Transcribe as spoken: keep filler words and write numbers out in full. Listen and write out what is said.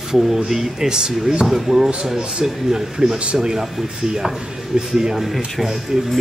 For the S series, but we're also you know pretty much selling it up with the uh, with the um, uh,